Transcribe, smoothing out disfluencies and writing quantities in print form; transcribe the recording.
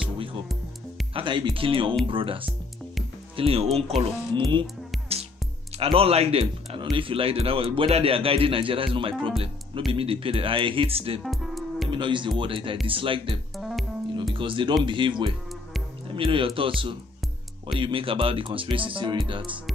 To wake up. How can you be killing your own brothers? Killing your own color? Mumu. I don't like them. I don't know if you like them. Whether they are guiding Nigeria, that's not my problem. No be me they pay them. I hate them. Let me not use the word that I dislike them, because they don't behave well. Let me know your thoughts. So, what you make about the conspiracy theory that